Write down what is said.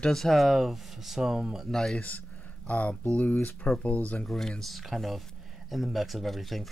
It does have some nice blues, purples, and greens kind of in the mix of everything.